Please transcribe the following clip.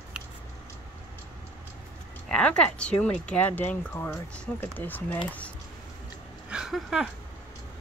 I've got too many goddamn cards. Look at this mess.